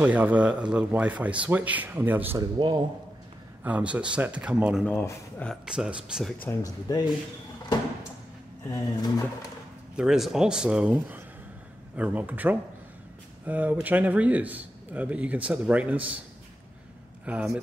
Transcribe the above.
We have a little Wi-Fi switch on the other side of the wall. So it's set to come on and off at specific times of the day. And there is also a remote control, which I never use, but you can set the brightness.